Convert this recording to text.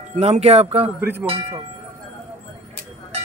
नाम क्या है आपका? बृजमोहन साहू।